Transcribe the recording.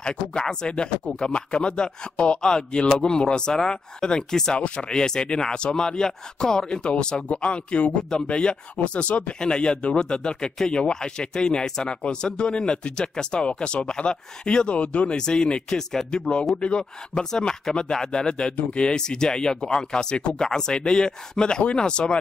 Waxay ku gacan saydhay xukunka maxkamadda oo aaggii lagu muransanaa badankiisa u sharciyaysay dhinaca Soomaaliya. Ka hor inta uusan go'aankii ugu dambeeya uusan soo bixinaya, dowladda dalka Kenya waxay sheegtay in aysan aqoonsan doonin natiijo kasta oo ka soo baxda, iyadoo doonaysay inay keeska dib loogu dhigo, balse Maxkamadda Cadaaladda Adduunka ee ICJ ayaa go'aankaasi ku gacan saydhay madaxweynaha Soomaaliya.